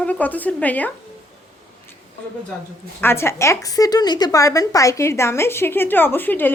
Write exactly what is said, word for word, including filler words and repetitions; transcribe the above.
হবে কত সেট ভাইয়া? যার যত ইচ্ছে। আচ্ছা, এক সেটও নিতে পারবেন পাইকারি দামে, সেক্ষেত্রে অবশ্যই।